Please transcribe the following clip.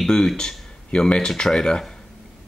Reboot your MetaTrader.